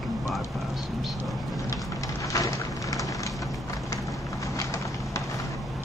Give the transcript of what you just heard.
Can bypass some stuff here.